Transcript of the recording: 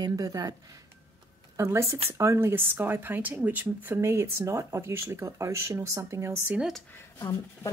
Remember that unless it's only a sky painting, which for me it's not, I've usually got ocean or something else in it, but